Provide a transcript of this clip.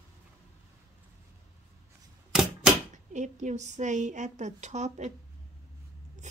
If you see at the top, it